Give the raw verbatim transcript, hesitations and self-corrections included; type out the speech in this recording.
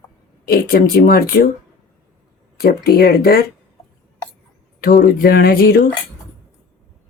એક ચમચી મરચું, ચપટી હળદર, થોડું ધાણા જીરું.